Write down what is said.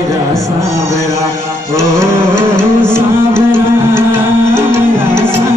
सांवरा, ओ सांवरा।